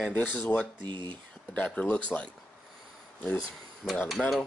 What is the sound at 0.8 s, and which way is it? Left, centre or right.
Speech, right.